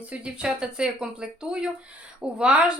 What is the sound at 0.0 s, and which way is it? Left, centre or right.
Speech, centre.